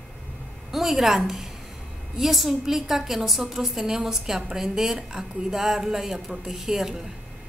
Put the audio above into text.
Muy grande. Y eso implica que nosotros tenemos que aprender a cuidarla y a protegerla.